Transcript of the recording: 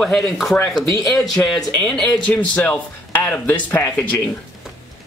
Ahead and crack the Edgeheads and Edge himself out of this packaging.